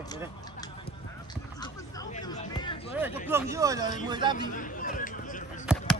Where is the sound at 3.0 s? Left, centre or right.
Centre.